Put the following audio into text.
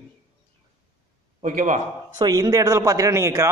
ஓகேவா? ஸோ இந்த இடத்துல பார்த்தீங்கன்னா நீங்கள்